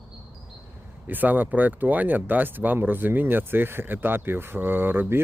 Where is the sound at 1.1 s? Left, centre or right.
Right.